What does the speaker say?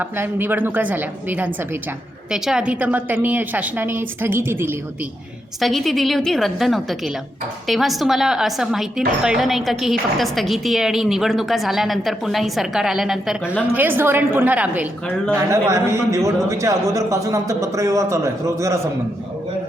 आपल्या निवडणुका झाल्या विधानसभेच्या, त्याच्या आधी तर मग त्यांनी शासनाने स्थगिती दिली होती, स्थगिती दिली होती, रद्द नव्हतं केलं. तेव्हाच तुम्हाला असं माहिती नाही, कळलं नाही का की ही फक्त स्थगिती आहे आणि निवडणुका झाल्यानंतर पुन्हा ही सरकार आल्यानंतर हेच धोरण पुन्हा राबवेल? मॅडम, आम्ही निवडणुकीच्या अगोदरपासून आमचा पत्रव्यवहार चालू आहे रोजगारासंबंधी.